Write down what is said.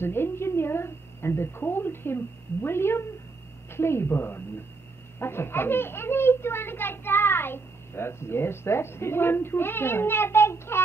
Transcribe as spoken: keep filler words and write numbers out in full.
An engineer, and they called him William Claiborne. That's a funny And, he, and he's the one that got died. That's Yes, that's the one who died. In, in the big.